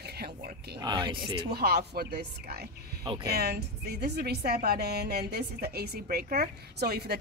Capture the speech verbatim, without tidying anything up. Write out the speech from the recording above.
Can't working. It's Ah, I see. Too hot for this guy. Okay. And see, this is the reset button, and this is the A C breaker. So if the